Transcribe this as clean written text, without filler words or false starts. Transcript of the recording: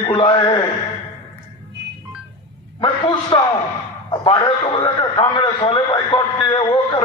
बुलाए हैं। मैं पूछता हूं, बाढ़े तो बोले कांग्रेस वाले बाइकआउट किए, वो कर।